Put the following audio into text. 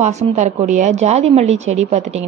வாசம் தரக்கூடிய ஜாதி மல்லி செடி பார்த்துட்டிங்கன்னா.